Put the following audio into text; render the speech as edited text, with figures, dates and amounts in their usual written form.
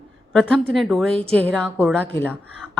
प्रथम तिने डोळे, चेहरा कोरडा केला.